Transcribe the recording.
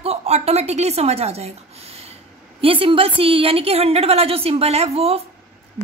आपको ऑटोमेटिकली समझ आ जाएगा। ये सिंबल सी यानी कि 100 वाला जो सिंबल है वो।